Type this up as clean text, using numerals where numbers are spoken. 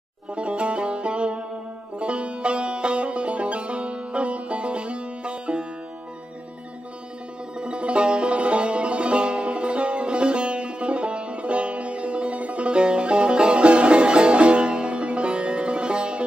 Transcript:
(no speech)